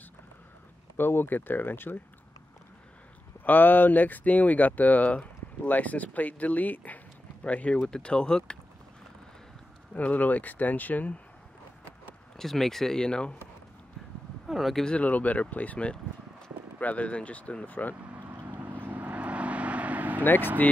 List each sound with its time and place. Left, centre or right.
0.9 s speech: left
3.4 s speech: left
9.9 s speech: left
12.4 s speech: centre
14.5 s speech: centre
14.9 s speech: centre
18.1 s vehicle: right